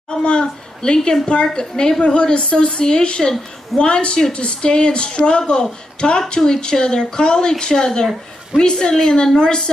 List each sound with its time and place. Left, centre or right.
0.1 s a woman's voice: left
2.0 s a woman's voice: left